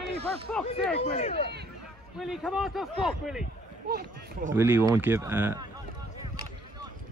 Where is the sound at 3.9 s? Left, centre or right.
Right.